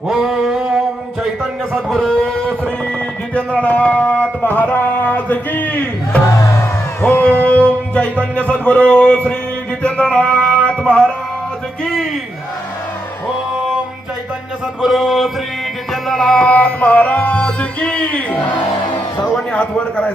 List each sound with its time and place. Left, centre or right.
0.1 s a sound: centre
1.7 s speech: centre
3.3 s music: left
8.2 s a man's voice: left
9.8 s music: left
14.8 s mantra: centre
15.9 s music: centre
16.5 s music: left
19.5 s a man's voice: left